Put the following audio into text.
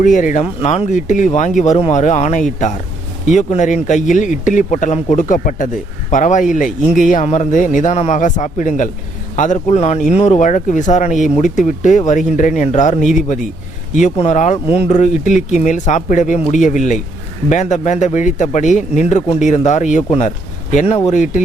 ஊழியரிடம் 4 இட்லி வாங்கி வருமாறு ஆணையிட்டார். இயக்குனரின் கையில் இட்லி பொட்டலம் கொடுக்கப்பட்டது. பரவாயில்லை, இங்கேயே அமர்ந்து நிதானமாக சாப்பிடுங்கள். அதற்குள் நான் இன்னொரு வழக்கு விசாரணையை முடித்துவிட்டு வருகின்றேன் என்றார் நீதிபதி. இயக்குனரால் 3 இட்லிக்கு மேல் சாப்பிடவே முடியவில்லை. பேந்த பேந்த விழித்தபடி நின்று கொண்டிருந்தார் இயக்குனர். என்ன ஒரு இட்லி?